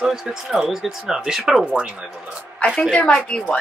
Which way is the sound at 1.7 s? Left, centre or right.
Centre.